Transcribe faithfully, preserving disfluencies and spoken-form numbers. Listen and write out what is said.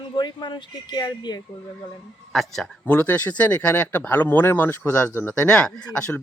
গরিব মানুষকে কে আর বিয়ে করবে বলেন? আচ্ছা, মূলত এসেছেন এখানে একটা ভালো মনের মানুষ খোঁজার জন্য, তাই না? জি। আসলে।